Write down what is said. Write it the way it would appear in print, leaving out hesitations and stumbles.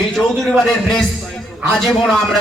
এই চৌধুরী বাড়ির ব্রিজ আজীবন আমরা।